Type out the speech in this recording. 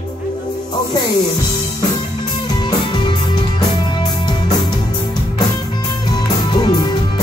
Okay. Ooh.